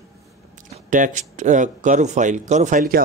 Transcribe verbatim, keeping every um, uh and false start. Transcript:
Text curve file. Curve file क्या?